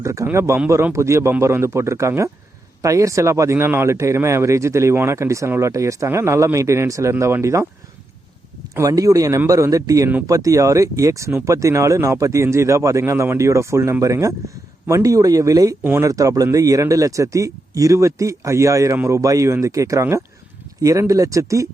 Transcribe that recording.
போட்டிருக்காங்க. பம்பரும் புதிய பம்பர் வந்து போட்டிருக்காங்க. டயர்ஸ் எல்லாம் பார்த்தீங்கன்னா நாலு டயருமே ஆவரேஜ் தெளிவான கண்டிஷனில் உள்ள டயர்ஸ் தாங்க. நல்ல மெயின்டெனன்ஸில் இருந்த வண்டி தான். வண்டியுடைய நம்பர் வந்து TN 36 X 3445. இதாக பார்த்தீங்கன்னா அந்த வண்டியோட ஃபுல் நம்பருங்க. வண்டியுடைய விலை ஓனர் தரப்புலேருந்து 2,25,000 ரூபாய் வந்து கேட்குறாங்க. 2 லட்சத்தி